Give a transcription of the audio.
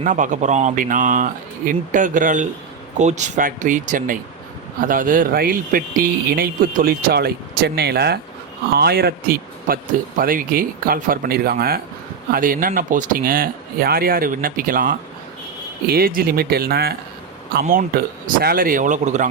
என்ன பார்க்க போகிறோம் அப்படின்னா, integral coach factory Chennai, அதாவது ரயில் பெட்டி இணைப்பு தொழிற்சாலை சென்னையில் 1010 பதவிக்கு கால்ஃபார் பண்ணியிருக்காங்க. அது என்னென்ன போஸ்டிங்கு, யார் யார் விண்ணப்பிக்கலாம், ஏஜ் லிமிட் என்ன, அமௌண்ட்டு சேலரி எவ்வளோ கொடுக்குறாங்க.